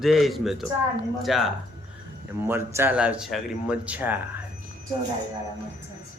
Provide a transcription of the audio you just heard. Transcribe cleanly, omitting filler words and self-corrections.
દે इसमें તો ચા ને મરચાં. ચા ને મરચા લાવ છે આગળ મરચા. ચોરાઈ વાળા મરચાં છે.